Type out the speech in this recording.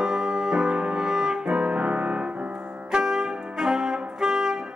(no speech)